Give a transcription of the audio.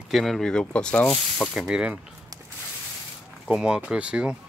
Aquí en el video pasado para que miren cómo ha crecido.